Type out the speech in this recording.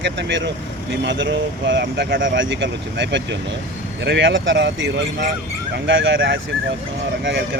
క్రితం మీరు మీ మదరు అంతా కూడా రాజకీయాలు వచ్చిన నేపథ్యంలో 20 ఏళ్ల తర్వాత ఈ రోజున రంగా గారి ఆశయం కోసం, రంగా గారి.